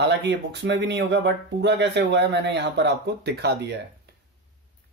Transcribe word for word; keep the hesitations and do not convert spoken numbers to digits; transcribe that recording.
हालांकि ये बुक्स में भी नहीं होगा, बट पूरा कैसे हुआ है मैंने यहाँ पर आपको दिखा दिया है।